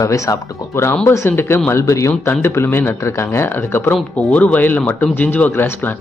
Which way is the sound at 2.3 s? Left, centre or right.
Left.